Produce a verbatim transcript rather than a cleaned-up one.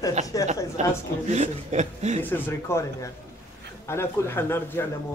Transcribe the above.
الشيخ is asking, this is this is recorded يعني. على كل حال نرجع.